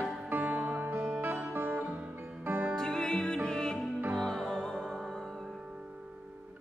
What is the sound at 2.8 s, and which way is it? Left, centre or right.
Music, centre.